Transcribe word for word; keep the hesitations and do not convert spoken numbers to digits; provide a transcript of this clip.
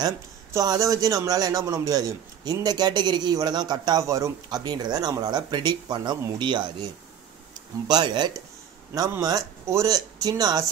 So அதை வச்சு நம்மளால் என்ன பண்ண முடியாது, இந்த கேட்டகரிக்கு இவ்வளோ தான் கட் ஆஃப் வரும் அப்படின்றத நம்மளால் ப்ரெடிக்ட் பண்ண முடியாது. பட் நம்ம ஒரு சின்ன.